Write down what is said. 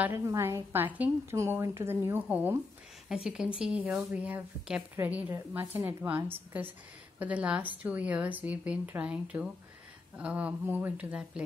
Started my packing to move into the new home. As you can see here, we have kept ready much in advance because for the last 2 years we've been trying to move into that place.